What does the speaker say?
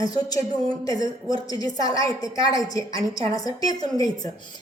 स्वच्छ धुवून त्याचं वरचे जे साल आहे ते काढायचे आणि छान असं टेचून घ्यायचं.